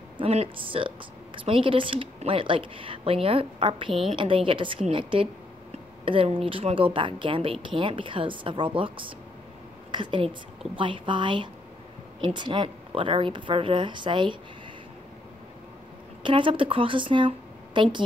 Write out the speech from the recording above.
I mean, it sucks. Because when you get when you are peeing and then you get disconnected, and then you just want to go back again, but you can't because of Roblox. Because it needs Wi-Fi, internet, whatever you prefer to say. Can I stop the crosses now? Thank you.